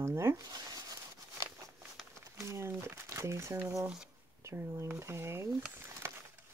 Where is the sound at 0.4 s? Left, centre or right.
Right.